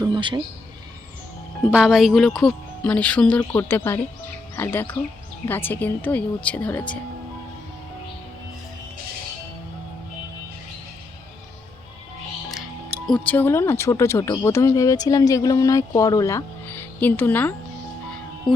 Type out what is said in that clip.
মশাই। বাবা এগুলো খুব মানে সুন্দর করতে পারে। আর দেখো গাছে কিন্তু এই উচ্ছে ধরেছে। উচ্ছেগুলো না ছোট ছোট, প্রথমে ভেবেছিলাম যে এগুলো মনে হয় করলা, কিন্তু না।